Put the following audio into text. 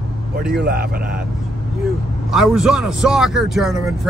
What are you laughing at? You. I was on a soccer tournament.